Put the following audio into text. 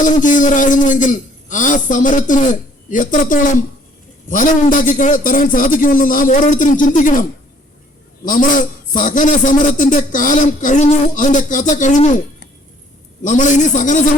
ചെയ്തവരായിരുന്നുവെങ്കിൽ ആ സമരത്തിന് എത്രത്തോളം ഫലമുണ്ടാക്കി തരാൻ സാധിക്കുമെന്ന് നാം ഓരോരുത്തരും ചിന്തിക്കണം. നമ്മൾ സഹന സമരത്തിന്റെ കാലം കഴിഞ്ഞു, അതിന്റെ കഥ കഴിഞ്ഞു. നമ്മൾ ഇനി സഹന സമരം.